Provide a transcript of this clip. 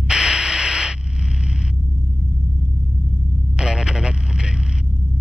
Prova, prova, ok.